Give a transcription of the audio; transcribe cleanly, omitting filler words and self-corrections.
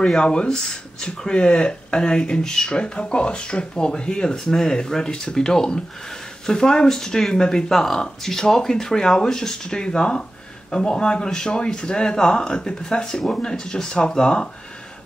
3 hours to create an 8-inch strip. I've got a strip over here that's made, ready to be done. So if I was to do maybe that, you're talking 3 hours just to do that. And what am I going to show you today? That? It'd be pathetic, wouldn't it, to just have that?